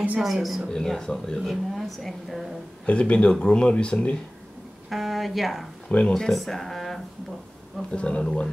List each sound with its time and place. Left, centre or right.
0.2 s a woman's voice: centre
0.7 s a woman's voice: centre
2.9 s speech: left
4.8 s a woman's voice: centre
5.9 s speech: centre
6.3 s a woman's voice: centre
7.9 s speech: left